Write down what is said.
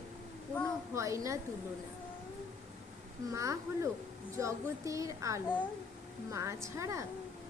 কোনো হয় না তুলনা। মা হলো জগতের আলো, মা ছাড়া।